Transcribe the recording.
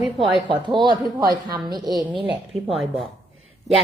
พี่พลอยขอโทษ พี่พลอยทำนี่เองนี่แหละ พี่พลอยบอก